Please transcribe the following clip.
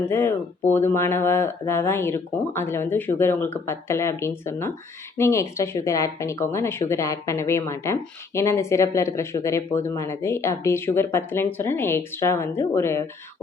வந்து போதுமானதாக தான் இருக்கும். அதில் வந்து சுகர் உங்களுக்கு பத்தலை அப்படின்னு சொன்னால் நீங்கள் extra sugar add பண்ணிக்கோங்க. நான் சுகர் ஆட் பண்ணவே மாட்டேன். ஏன்னா அந்த சிரப்பில் இருக்கிற சுகரே போதுமானது. அப்படி சுகர் பத்தலைன்னு சொன்னால் நான் எக்ஸ்ட்ரா வந்து ஒரு